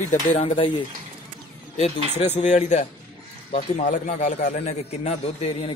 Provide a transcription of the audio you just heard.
ڈبے رنگ دا ہی اے۔ ایہہ دوسرے سوئے والی دا اے۔ باقی مالک نال گل کر لینے آں کہ کنا ددھ دے رہیاں نیں۔